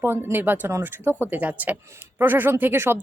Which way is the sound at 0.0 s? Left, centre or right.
Right.